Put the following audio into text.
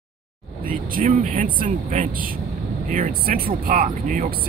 The Jim Henson Bench here in Central Park, New York City.